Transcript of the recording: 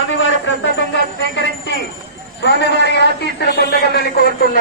స్వామివారి ప్రసాదంగా స్వీకరించి స్వామివారి ఆశీస్సులు పొందగలరని కోరుతున్నారు.